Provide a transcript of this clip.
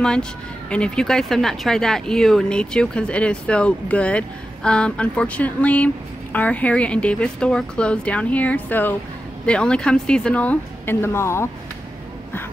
Munch, and if you guys have not tried that, you need to, because it is so good. Unfortunately, our Harriet and Davis store closed down here, so they only come seasonal in the mall.